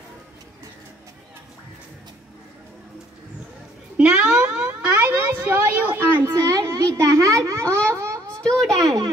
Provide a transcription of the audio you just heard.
Now I will show you answer with the help of students.